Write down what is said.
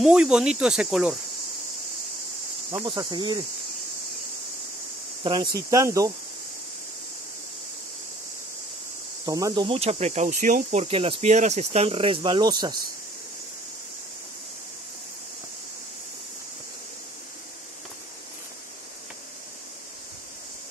Muy bonito ese color. Vamos a seguir transitando, tomando mucha precaución porque las piedras están resbalosas.